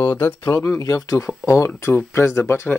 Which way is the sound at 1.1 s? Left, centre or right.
Left.